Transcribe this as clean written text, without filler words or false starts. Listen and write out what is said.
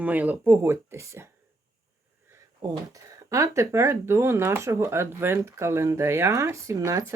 Мило, погодьтеся. От. А тепер до нашого адвент-календаря 17.